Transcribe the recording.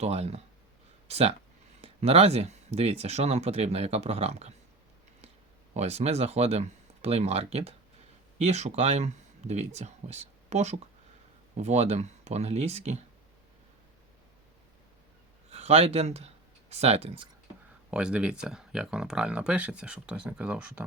Актуально. Все. Наразі, дивіться, що нам потрібно, яка програмка. Ось ми заходимо в Play Market і шукаємо, дивіться, ось пошук. Вводимо по-англійськи Hidden Settings. Ось дивіться, як воно правильно пишеться, щоб хтось не казав, що там.